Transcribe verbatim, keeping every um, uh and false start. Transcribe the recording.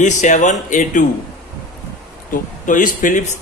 B seven A two. तो तो इस फिलिप्स।